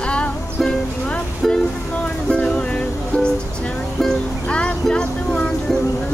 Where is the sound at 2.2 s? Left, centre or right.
Centre.